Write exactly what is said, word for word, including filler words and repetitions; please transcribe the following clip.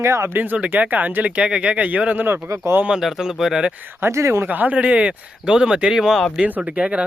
அப்படின்னு சொல்லிட்டு கேட்க, அஞ்சலி கேட்க கேட்க இவர் வந்து ஒரு பக்கம் கோவமா அந்த இடத்துல இருந்து போயிடுறாரு. அஞ்சலி, உனக்கு ஆல்ரெடி கௌதம தெரியுமா அப்படின்னு சொல்லிட்டு கேட்குறாங்க.